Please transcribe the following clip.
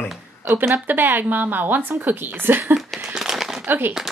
Open up the bag, Mom. I want some cookies. Okay.